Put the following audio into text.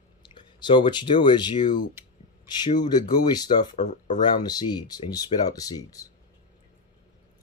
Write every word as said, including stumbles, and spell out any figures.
So what you do is you chew the gooey stuff around the seeds and you spit out the seeds.